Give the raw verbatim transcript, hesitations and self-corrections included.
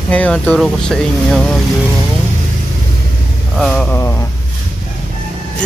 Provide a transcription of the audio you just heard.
Ngayon, turo ko sa inyo yung uh,